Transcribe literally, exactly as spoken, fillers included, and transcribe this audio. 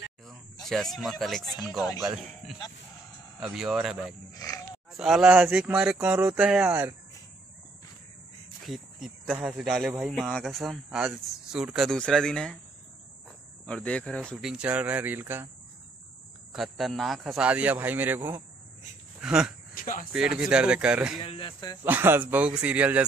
चश्मा collection, goggle अभी और है बैग में। साला हंसी के मारे कौन रोता है यार, फिर इतना हंस डाले भाई माँ कसम। आज शूट का दूसरा दिन है और देख रहे हो शूटिंग चल रहा है रील का। खतरनाक हंसा दिया भाई मेरे को। पेट भी दर्द कर रहा है। सास बहू सीरियल जैसा।